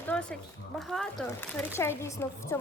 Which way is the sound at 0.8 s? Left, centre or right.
Centre.